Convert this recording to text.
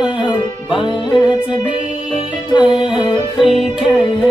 बाँच्दिन खै क्या।